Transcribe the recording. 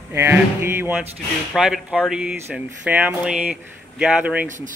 And he wants to do private parties and family gatherings and